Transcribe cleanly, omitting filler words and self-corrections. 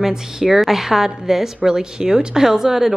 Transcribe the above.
Here I had this really cute. I also had an